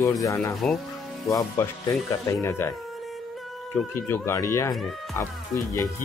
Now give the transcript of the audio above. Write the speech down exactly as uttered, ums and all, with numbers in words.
ओर जाना हो तो आप बस स्टैंड कतई ना जाए, क्योंकि जो गाड़ियां हैं आपको यही।